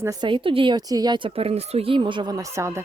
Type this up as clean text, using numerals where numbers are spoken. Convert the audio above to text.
Знесе. І тоді я ці яйця перенесу їй, може, вона сяде.